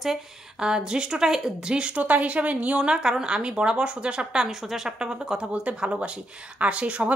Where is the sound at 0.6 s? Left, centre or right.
Centre.